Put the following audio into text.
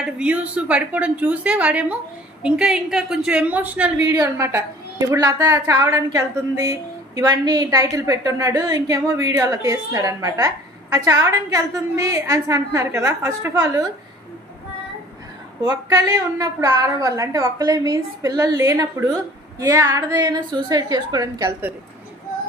Views పడిపోవడం చూసే వాడేమో ఇంకా ఇంకా కొంచెం ఎమోషనల్ వీడియో అనమాట. ఇప్పుడు లత చావడానికి వెళ్తుంది ఇవన్నీ టైటిల్ పెట్టున్నాడు, ఇంకేమో వీడియో అలా తీస్తున్నాడు అనమాట. ఆ చావడానికి వెళ్తుంది అని అంటున్నారు కదా, first of all ఒక్కలే ఉన్నప్పుడు ఆడవాళ్ళు అంటే ఒక్కలే మీన్స్ పిల్లలు లేనప్పుడు ఏ ఆడదైనా సూసైడ్ చేసుకోవడానికి వెళ్తుంది.